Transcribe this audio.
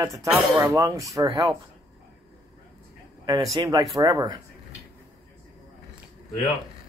At the top of our lungs for help. And it seemed like forever. Yeah.